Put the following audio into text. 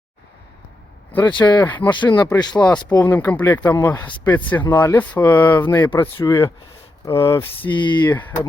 До речі, машина прийшла з повним комплектом спецсигналів. В неї працює всі.